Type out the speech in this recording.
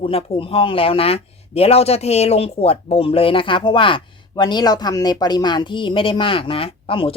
อุณหภูมิห้องแล้วนะ เดี๋ยวเราจะเทลงขวดบ่มเลยนะคะ เพราะว่าวันนี้เราทำในปริมาณที่ไม่ได้มากนะป้าหมูจะ